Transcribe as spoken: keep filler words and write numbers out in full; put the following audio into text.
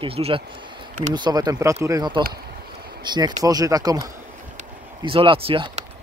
Jakieś duże minusowe temperatury, no to śnieg tworzy taką izolację.